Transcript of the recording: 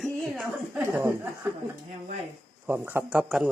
พร้อม แห้งไว พร้อมครับ กลับกัน